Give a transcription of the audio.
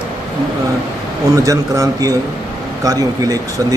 उन जन क्रांति कार्यों के लिए एक संदेश।